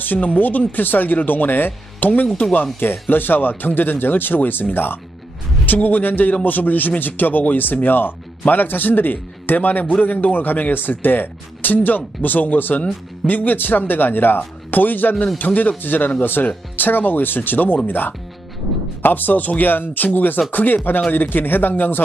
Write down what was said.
수 있는 모든 필살기를 동원해 동맹국들과 함께 러시아와 경제전쟁을 치르고 있습니다. 중국은 현재 이런 모습을 유심히 지켜보고 있으며 만약 자신들이 대만의 무력행동을 감행했을 때 진정 무서운 것은 미국의 칠함대가 아니라 보이지 않는 경제적 제재라는 것을 체감하고 있을지도 모릅니다. 앞서 소개한 중국에서 크게 반향을 일으킨 해당 영상.